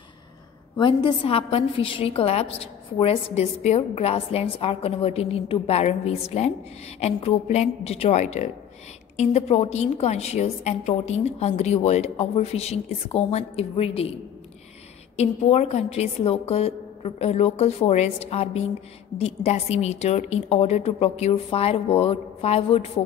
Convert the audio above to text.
When this happened, fishery collapsed, forests disappeared, grasslands are converted into barren wasteland, and cropland destroyed. In the protein conscious and protein hungry world, overfishing is common every day. In poor countries, local forests are being decimated in order to procure firewood for